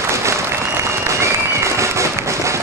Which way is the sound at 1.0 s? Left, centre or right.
Right.